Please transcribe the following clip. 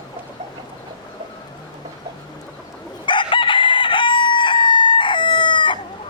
(no speech)